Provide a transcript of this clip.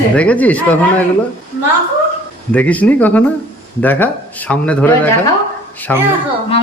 দেখেছিস কখনো এগুলো? না। দেখিসনি কখনো? দেখা, সামনে ধরে দেখা, সামনে।